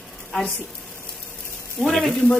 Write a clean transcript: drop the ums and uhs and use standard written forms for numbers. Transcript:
அரிசி ஊற வைக்கும்போது.